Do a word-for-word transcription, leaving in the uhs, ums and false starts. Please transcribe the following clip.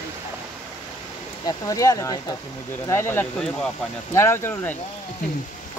जास्त वरी आलं ते राहिले लटकून, झाडावर चढून राहिले.